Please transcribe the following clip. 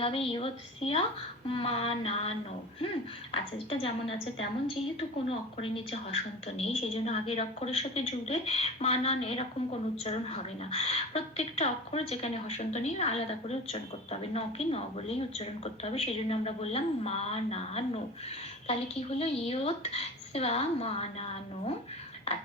হবে ইয়ৎসিয়া মানানো। আচ্ছা, যেটা যেমন আছে তেমন, যেহেতু কোনো অক্ষরের নিচে হসন্ত নেই সেই জন্য আগের অক্ষরের সাথে জুড়ে মানান এরকম কোনো উচ্চারণ হবে না। প্রত্যেকটা অক্ষর যেখানে হসন্ত নেই আলাদা করে উচ্চারণ করতে হবে, নকে ন বলেই উচ্চারণ করতে হবে, সেই জন্য আমরা বললাম মা না নো। তাহলে কি হলো? ইয়ৎ স্বা মানানো।